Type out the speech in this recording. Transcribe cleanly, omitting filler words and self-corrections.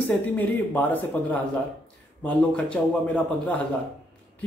रहती मेरी 12 से 15 हज़ार, मान लो खर्चा हुआ मेरा 15,000।